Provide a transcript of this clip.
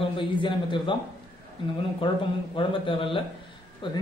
ரொம்ப ஈஸியான மெத்தட் தான். நீங்கள் ஒன்றும் குழம்ப தேவையில்லை.